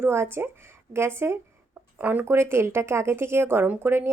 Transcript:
আছে গ্যাসে অন করে তেলটাকে আগে থেকে গরম করে নিয়ে।